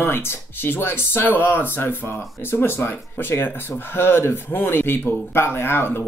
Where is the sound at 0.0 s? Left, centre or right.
Left.